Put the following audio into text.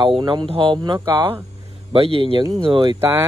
Nông thôn nó có, bởi vì những người ta.